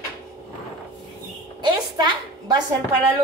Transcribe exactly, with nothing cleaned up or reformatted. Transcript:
Esta va a ser para los